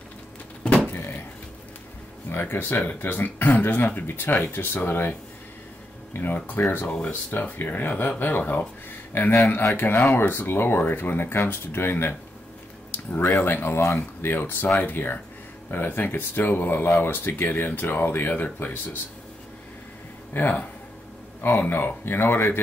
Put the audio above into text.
Okay. Like I said, it doesn't have to be tight, just so that it clears all this stuff here. Yeah, that'll help. And then I can always lower it when it comes to doing the railing along the outside here. But I think it still will allow us to get into all the other places. Yeah. Oh no. You know what I did?